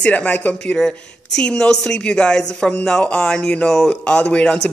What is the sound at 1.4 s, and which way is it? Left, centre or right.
Speech, centre.